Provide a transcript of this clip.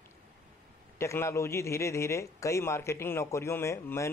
Technology धीरे धीरे कई मार्केटिंग नौकरियों में।